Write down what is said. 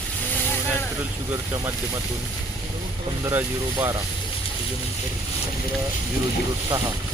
Natural शुगरच्या माध्यमातून 15-0-12, त्याच्यानंतर 15-0-0-6.